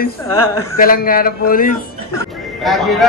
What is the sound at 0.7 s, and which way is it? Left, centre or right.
Speech, left.